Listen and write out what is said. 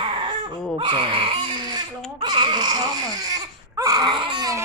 Opa. Pronto, filha, calma. Calma, meu.